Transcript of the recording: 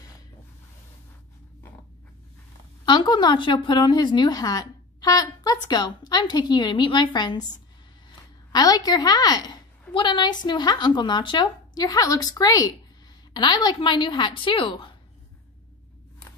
Uncle Nacho put on his new hat. Hat, let's go. I'm taking you to meet my friends. I like your hat. What a nice new hat, Uncle Nacho. Your hat looks great. And I like my new hat too.